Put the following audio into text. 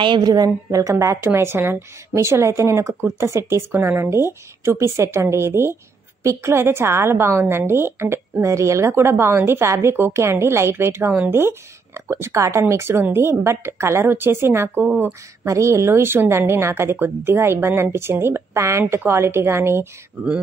Hi everyone, welcome back to my channel. మీషోలో అయితే నేను ఒక కుర్తా సెట్ తీసుకున్నానండి. 2 పీస్ సెట్ అండి ఇది. పిక్లో అయితే చాలా బాగుందండి, అంటే రియల్గా కూడా బాగుంది. ఫ్యాబ్రిక్ ఓకే అండి, లైట్ వెయిట్గా ఉంది, కొంచెం కాటన్ మిక్స్డ్ ఉంది. బట్ కలర్ వచ్చేసి నాకు మరీ ఎల్లోయిష్ ఉందండి, నాకు అది కొద్దిగా ఇబ్బంది అనిపించింది. ప్యాంట్ క్వాలిటీ కానీ